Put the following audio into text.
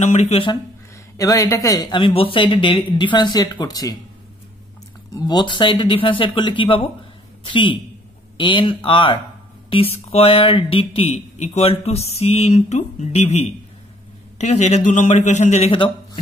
নম্বর equation. এবার এটাকে আমি বোথ সাইডে ডিফারেন্সিয়েট করছি। বোথ সাইডে ডিফারেন্সিয়েট করলে কি পাবো? 3 nRT square dt equal to C into dV। ঠিক আছে, এটা 2 নম্বর ইকুয়েশন দিয়ে রেখে দাও।